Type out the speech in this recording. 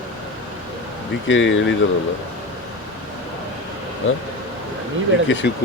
DK ಹೇಳಿದಾರಲ್ಲ, DK Shivakumar.